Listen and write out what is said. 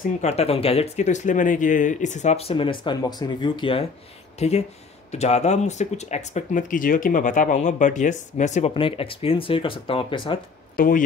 करता था गैजेट्स की, तो इसलिए मैंने ये इस हिसाब से मैंने इसका अनबॉक्सिंग रिव्यू किया है, ठीक है। तो ज़्यादा मुझसे कुछ एक्सपेक्ट मत कीजिएगा कि मैं बता पाऊँगा, बट येस मैं सिर्फ अपना एक एक्सपीरियंस शेयर कर सकता हूँ आपके साथ, तो वो।